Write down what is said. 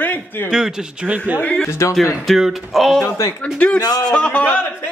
Drink, dude. Dude, just drink it. Just don't think. Dude. Oh, Dude, stop. Just don't think. No, you got to